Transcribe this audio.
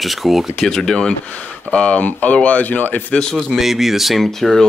Just cool the kids are doing. Otherwise, you know, if this was maybe the same material